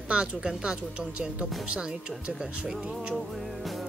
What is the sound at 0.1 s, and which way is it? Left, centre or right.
Speech, right.